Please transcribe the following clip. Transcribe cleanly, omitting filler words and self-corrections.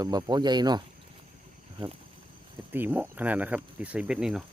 บ่ปอใหญ่เนาะ นะครับ แต่ตี้เหมาะขนาดนะครับ ตี้ใส่เบ็ดนี่เนาะ